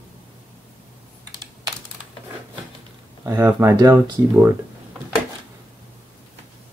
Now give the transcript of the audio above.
I have my Dell keyboard.